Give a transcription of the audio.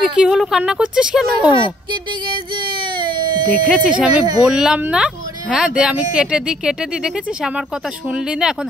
কি হলো, কান্না করছিস কেন? কেটে গেছে। দেখেছিস, আমি বললাম না? হ্যাঁ দে, আমি কেটে দিই, কেটে দিই। দেখেছিস, আমার কথা শুনলি না, এখন।